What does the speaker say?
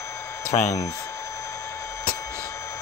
Trains.